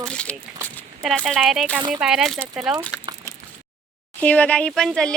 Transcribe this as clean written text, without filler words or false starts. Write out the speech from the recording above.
बहुतेक. तर आता डायरेक्ट आम्ही बाहेरच जातलो. ही बघा, ही पण चालली.